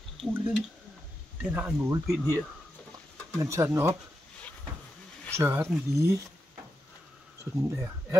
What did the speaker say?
Ulden, den har en målepind her. Man tager den op, tørrer den lige, så den er.